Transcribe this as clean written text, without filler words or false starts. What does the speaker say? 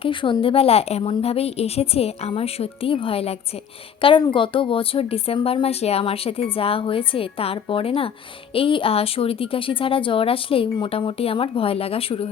সন্ধেবেলা এমনভাবেই এসেছে, আমার সত্যিই ভয় লাগছে। কারণ গত বছর ডিসেম্বর মাসে আমার সাথে যা হয়েছে, তারপরে না এই সর্দি কাশি ছাড়া জ্বর আসলেই মোটামুটি আমার ভয় লাগা শুরু।